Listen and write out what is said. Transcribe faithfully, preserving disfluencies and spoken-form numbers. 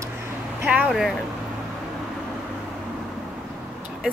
Powder.